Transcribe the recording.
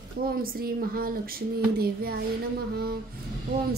ओम श्री महालक्ष्मी देव्याय नमः. ओम.